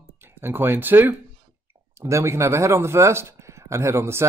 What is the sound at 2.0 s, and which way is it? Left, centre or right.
Speech, right.